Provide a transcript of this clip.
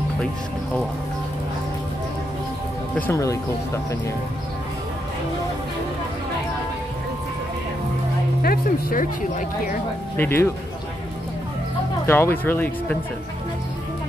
Place Co-op. There's some really cool stuff in here. They have some shirts you like here. They do. They're always really expensive.